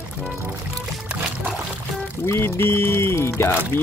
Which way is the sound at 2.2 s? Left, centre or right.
Left.